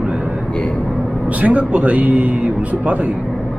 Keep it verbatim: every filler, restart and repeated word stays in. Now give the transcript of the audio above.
예. 생각보다 이 운수 바닥이.